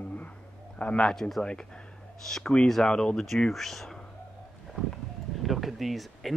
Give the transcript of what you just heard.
I imagine to like squeeze out all the juice. Look at these.